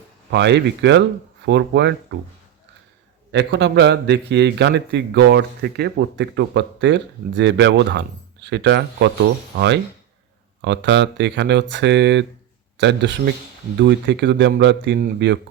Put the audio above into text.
5 equal 4.2। এখন আমরা দেখি এই গাণিতিক গড় থেকে প্রত্যেকটা উপাত্তের যে ব্যবধান সেটা কত হয়। অর্থাৎ এখানে হচ্ছে 4.2 থেকে যদি আমরা 3 বিয়োগ।